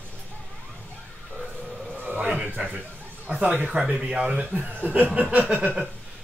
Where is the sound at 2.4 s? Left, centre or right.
Right.